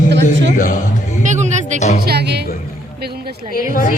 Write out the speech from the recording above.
বেগুন গাছ দেখেছি আগে, বেগুন গাছ লাগিয়েছি।